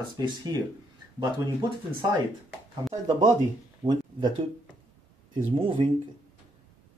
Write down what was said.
Space here. But when you put it inside the body, when the tube is moving.